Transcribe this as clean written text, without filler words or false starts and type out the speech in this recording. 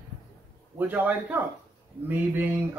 Would y'all like to come? Me being